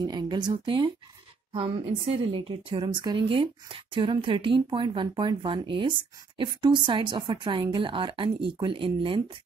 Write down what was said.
Angles होते हैं। हम इनसे रिलेटेड थ्योरम्स करेंगे। Theorem 13.1.1 is if two sides of a triangle are unequal in length।